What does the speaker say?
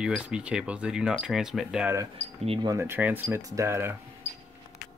USB cables. They do not transmit data. You need one that transmits data.